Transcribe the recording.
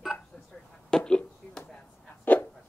Actually started talking to her because she was asking questions.